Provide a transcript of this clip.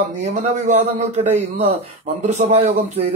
നിയമന വിവാദങ്ങൾക്കിടെ ഇന്ന് മന്ത്രിസഭാ യോഗം ചേരും.